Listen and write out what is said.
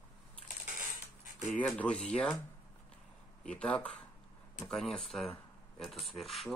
Привет, друзья! Итак, наконец-то это свершилось.